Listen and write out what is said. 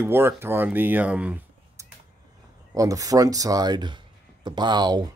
Worked on the front side, the bow.